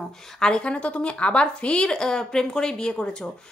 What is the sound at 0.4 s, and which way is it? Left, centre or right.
A woman's voice, centre.